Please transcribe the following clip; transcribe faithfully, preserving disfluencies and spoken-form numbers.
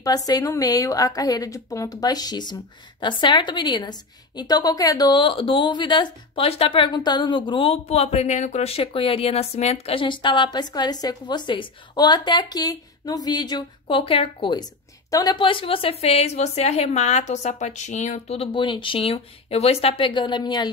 Passei no meio a carreira de ponto baixíssimo, tá certo, meninas? Então, qualquer dúvida, pode estar perguntando no grupo, Aprendendo Crochê com Yaria Nascimento, que a gente tá lá para esclarecer com vocês. Ou até aqui no vídeo, qualquer coisa. Então, depois que você fez, você arremata o sapatinho, tudo bonitinho. Eu vou estar pegando a minha